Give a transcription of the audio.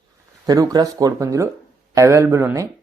పెరుగు cross కోడిపుంజులు available ఉన్నాయి.